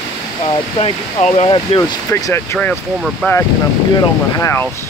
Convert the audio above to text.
I think all I have to do is fix that transformer back and I'm good on the house.